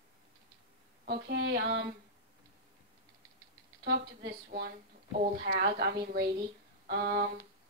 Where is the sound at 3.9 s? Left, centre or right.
Right.